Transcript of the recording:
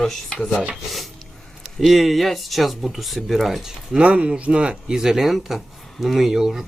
Проще сказать. И я сейчас буду собирать. Нам нужна изолента, но мы ее уже